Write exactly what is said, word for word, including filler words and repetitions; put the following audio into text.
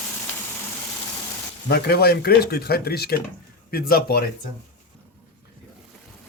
Накриваємо кришкою, хай трішки підзапариться.